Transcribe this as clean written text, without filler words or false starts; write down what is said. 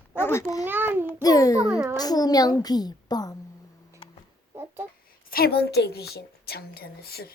여기 보면 캐릭터가 나와 있는데 투명 귀 빰. 이쪽 세 번째 귀신 잠자는 숲.